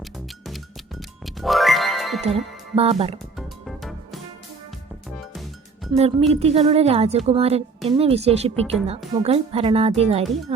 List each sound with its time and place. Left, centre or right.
0.0 s music: centre
2.2 s speech: centre
3.3 s music: centre
6.0 s speech: centre